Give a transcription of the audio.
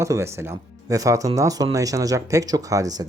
Vesselam vefatından sonra yaşanacak pek çok hadisede.